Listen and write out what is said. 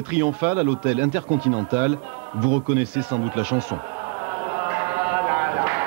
Triomphale à l'hôtel Intercontinental, vous reconnaissez sans doute la chanson.